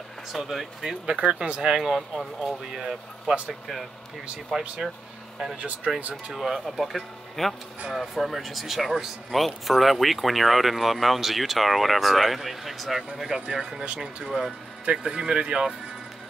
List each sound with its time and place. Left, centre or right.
0.3 s speech: centre
1.8 s speech: centre
4.5 s speech: centre
5.9 s speech: right
6.3 s speech: centre
14.9 s speech: centre